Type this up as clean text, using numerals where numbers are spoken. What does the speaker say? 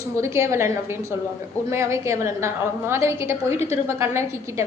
பேசும்போது கேவலன் அப்படின்னு சொல்லுவாங்க. உண்மையாகவே கேவலன் தான். அவன் மாதவி கிட்ட போயிட்டு திரும்ப கண்ணகி கிட்ட.